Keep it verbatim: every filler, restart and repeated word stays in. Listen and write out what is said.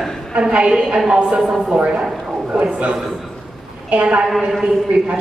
I'm Heidi. I'm also from Florida. Oh, well, welcome. And I'm with the Three.